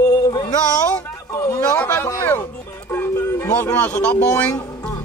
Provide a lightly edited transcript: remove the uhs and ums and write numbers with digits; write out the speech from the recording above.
Não, não pega o meu. Nossa, nossa, tá bom, hein?